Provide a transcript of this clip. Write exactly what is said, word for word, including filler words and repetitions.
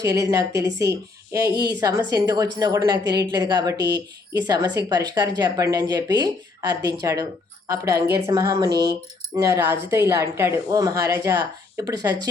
చేయలేదు నాకు తెలిసి. ఈ సమస్య ఎందుకు వచ్చిందో కూడా నాకు తెలియట్లేదు, కాబట్టి ఈ సమస్యకి పరిష్కారం చెప్పండి అని చెప్పి అర్థించాడు. అప్పుడు అంగీరస మహాముని రాజుతో ఇలా అంటాడు, ఓ మహారాజా, ఇప్పుడు సచ్చి.